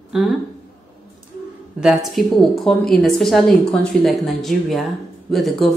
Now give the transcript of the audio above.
That people will come in, especially in country like Nigeria, where the